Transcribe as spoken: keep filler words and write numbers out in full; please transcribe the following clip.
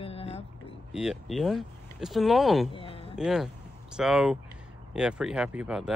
And a half weeks. Yeah, yeah. It's been long. Yeah. Yeah. So, yeah, pretty happy about that.